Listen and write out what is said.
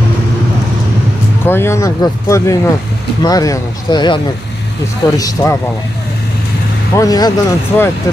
Koji onog gospodina Marijana što je jadnog iskorištavala. On je jadan od svoje.